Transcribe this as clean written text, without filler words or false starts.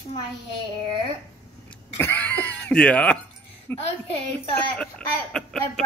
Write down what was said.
My hair. Yeah. Okay, so I.